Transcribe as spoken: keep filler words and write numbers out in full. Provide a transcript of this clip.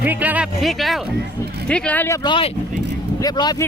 พลิกแล้วครับพลิกแล้วพลิกแล้วเรียบร้อย เรียบร้อยพลิก